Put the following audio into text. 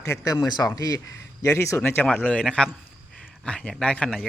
แทรกเตอร์มือสองที่เยอะที่สุดในจังหวัดเลยนะครับ อ่ะอยากได้คันไหน